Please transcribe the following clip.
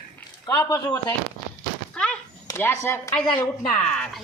कापासून होत आहे? काय? या सर, काय झालं? उठणार.